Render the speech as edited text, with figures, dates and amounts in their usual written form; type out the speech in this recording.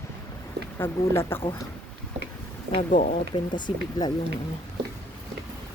Nagulat ako. Nag-o-open kasi bigla yung ano.